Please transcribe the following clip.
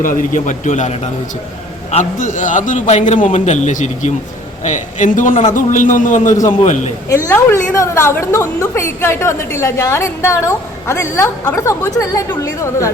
അതിരിക്കാൻ പറ്റുമോ ലാലേട്ടാന്ന് വെച്ച് അതൊരു ഭയങ്കര മൊമെന്റ് അല്ലേ ശരിക്കും? എന്തുകൊണ്ടാണ് അത് ഉള്ളിൽ നിന്ന് വന്ന ഒരു സംഭവമല്ലേ? എല്ലാം ഉള്ളിൽ നിന്ന് വന്നത്. അവിടുന്ന് ഒന്നും ഫേക്ക് ആയിട്ട് വന്നിട്ടില്ല. ഞാൻ എന്താണോ അതെല്ലാം അവിടെ സംഭവിച്ചതെല്ലാം എന്റെ ഉള്ളിൽ നിന്ന് വന്നതാണ്.